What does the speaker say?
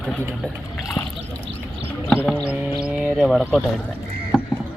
എത്തിയിട്ടുണ്ട്. ഇവിടെ നേരെ വടക്കോട്ടായിരുന്നു.